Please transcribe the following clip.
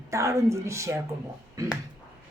দারুণ জিনিস শেয়ার করব।